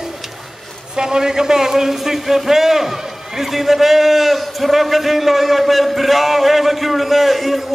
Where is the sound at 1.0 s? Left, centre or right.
Right.